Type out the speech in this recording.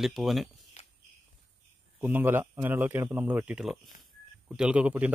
അല്ലിപ്പൂവന്, കുന്നംകൊല അങ്ങനെയുള്ളതൊക്കെയാണ് ഇപ്പോൾ നമ്മൾ വെട്ടിയിട്ടുള്ളത്. കുട്ടികൾക്കൊക്കെ പൊടി.